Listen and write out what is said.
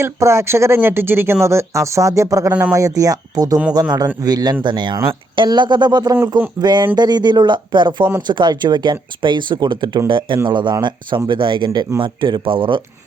പ്രേക്ഷകരെ ഞെട്ടിച്ചിരിക്കുന്നത് അസാധ്യ പ്രകടനമായി എത്തിയ പുതുമുഖ നടൻ വില്ലൻ തന്നെയാണ്. എല്ലാ കഥാപാത്രങ്ങൾക്കും വേണ്ട രീതിയിലുള്ള പെർഫോമൻസ് കാഴ്ചവെക്കാൻ സ്പേസ് കൊടുത്തിട്ടുണ്ട് എന്നുള്ളതാണ് സംവിധായകന്റെ മറ്റൊരു പവർ.